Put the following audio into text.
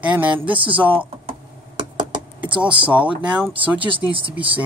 And then this is all, it's all solid now, so it just needs to be sanded.